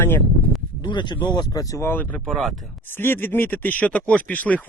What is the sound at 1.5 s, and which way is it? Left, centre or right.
Speech, left.